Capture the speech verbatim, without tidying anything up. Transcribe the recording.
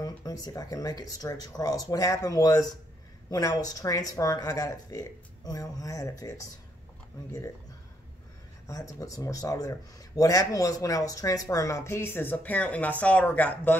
Let me see if I can make it stretch across. What happened was when I was transferring, I got it fixed. Well, I had it fixed. Let me get it. I have to put some more solder there. What happened was when I was transferring my pieces, apparently my solder got bunched.